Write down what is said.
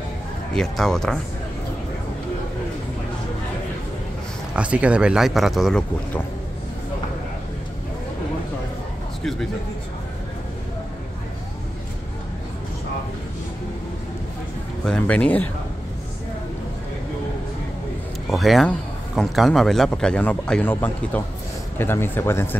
Y esta otra. Así que de verdad hay para todos los gustos. Excuse me, sir. Pueden venir. Ojean con calma, ¿verdad? Porque hay unos banquitos que también se pueden sentar.